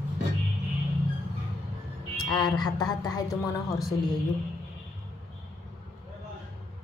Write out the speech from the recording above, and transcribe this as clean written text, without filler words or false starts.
আর হাত্তা হাত্তা হাইতো মনে হর, চলি আইয়ো।